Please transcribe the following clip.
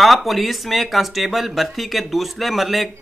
Police में constable भर्ती के दूसरे मरहले।